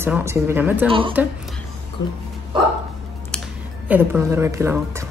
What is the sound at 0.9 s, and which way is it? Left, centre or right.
Speech, centre.